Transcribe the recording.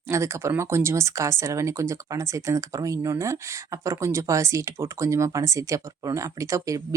அதுக்கப்புறமா கொஞ்சமாக காசு செலவு பண்ணி கொஞ்சம் பணம் சேர்த்ததுக்கப்புறமா இன்னொன்று, அப்புறம் கொஞ்சம் சீட்டு போட்டு கொஞ்சமாக பணம் சேர்த்து அப்புறம் போகணும். அப்படி தான்.